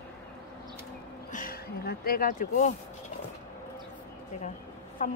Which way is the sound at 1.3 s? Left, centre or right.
Left.